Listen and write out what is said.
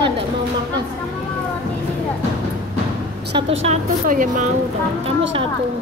Enggak mau makan. Kamu mau roti ini enggak? Satu-satu toh ya mau toh. Kamu satu.